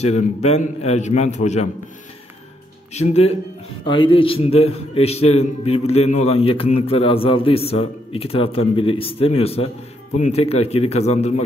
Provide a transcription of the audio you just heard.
Ben Ercüment Hocam. Şimdi aile içinde eşlerin birbirlerine olan yakınlıkları azaldıysa, iki taraftan biri istemiyorsa bunu tekrar geri kazandırmak